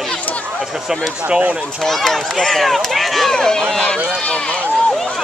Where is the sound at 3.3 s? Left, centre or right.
Centre.